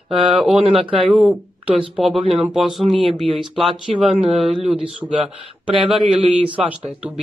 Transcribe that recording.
On na kraju, to jest po obavljenom poslu, nije bio isplaćivan, ljudi su ga prevarili i svašta je tu bilo.